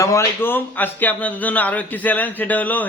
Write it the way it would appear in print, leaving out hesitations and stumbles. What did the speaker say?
আসসালামু আলাইকুম। আজকে আপনাদের জন্য আরো একটি চ্যালেঞ্জ, সেটা হলো।